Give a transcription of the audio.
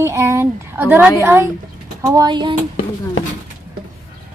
And, oh, dara di ay. Hawaiian.